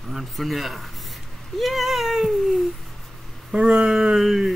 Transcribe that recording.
On FNAF. Yay! Hooray!